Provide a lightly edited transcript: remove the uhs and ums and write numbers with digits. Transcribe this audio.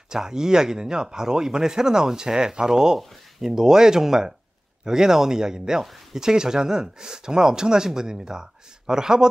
자, 이 이야기는요, 바로 이번에 새로 나온 책, 바로 이 노화의 종말, 여기에 나오는 이야기인데요. 이 책의 저자는 정말 엄청나신 분입니다. 바로 하버드